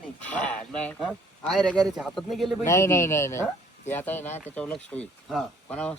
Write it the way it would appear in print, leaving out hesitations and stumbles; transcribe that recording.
हा, मग. हा? आहे रे गारीच्या हातात नाही गेले पाहिजे. नाही नाही नाही नाही हा? ते आता आहे ना, त्याच्यावर लक्ष होईल. हा. कोणावर?